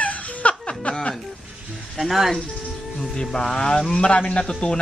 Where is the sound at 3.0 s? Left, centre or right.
Centre.